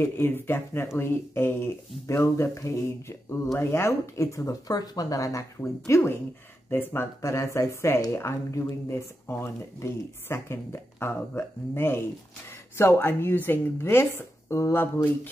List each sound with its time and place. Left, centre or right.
0.0 s a woman's voice: left
5.6 s a woman's voice: left